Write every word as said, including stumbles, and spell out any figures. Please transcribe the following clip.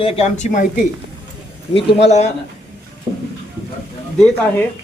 या कॅम्पची माहिती मी तुम्हाला देत आहे.